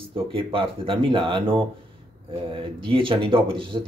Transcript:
Che parte da Milano, 10 anni dopo, 17